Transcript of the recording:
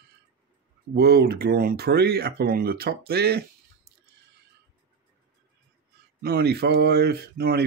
World Grand Prix up along the top there. 95, 90.